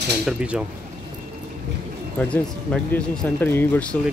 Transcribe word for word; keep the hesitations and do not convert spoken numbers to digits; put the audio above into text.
Centre भी जाऊँ। Meditation centre universal.